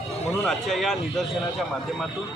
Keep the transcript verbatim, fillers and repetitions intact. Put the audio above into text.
म्हणून आजच्या या निदर्शनाच्या माध्यमातून.